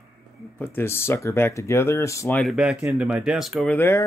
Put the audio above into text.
Put this sucker back together, slide it back into my desk over there.